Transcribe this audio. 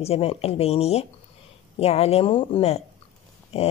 بزمن البينية. يعلم ما.